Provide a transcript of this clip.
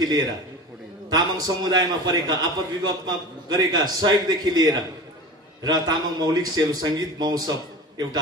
लिएर तामाङ समुदायमा परेका आपद विपदमा गरेका सहयोगदेखि लिएर र तामाङ मौलिक सेलो सङ्गीत महोत्सव एउटा।